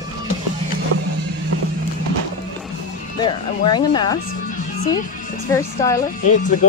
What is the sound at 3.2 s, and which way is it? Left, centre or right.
Speech, centre.